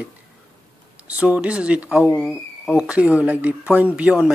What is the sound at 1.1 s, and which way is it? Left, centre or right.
Speech, centre.